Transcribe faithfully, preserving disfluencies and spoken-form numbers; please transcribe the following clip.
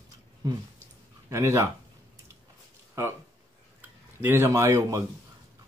Hmm. Yan siya. Uh, di na siya maayo mag.